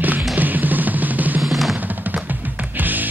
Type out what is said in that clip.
(no speech)